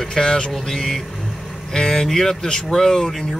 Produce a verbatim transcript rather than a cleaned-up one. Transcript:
A casualty, and you get up this road and you